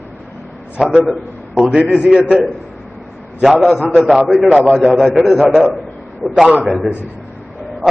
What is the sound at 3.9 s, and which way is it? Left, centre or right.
A man's voice, centre.